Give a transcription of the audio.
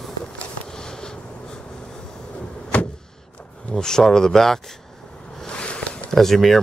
A little shot of the back. As you may or